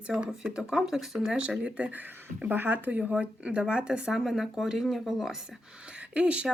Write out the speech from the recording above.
Цього фітокомплексу, не жаліти багато його давати саме на коріння волосся. І ще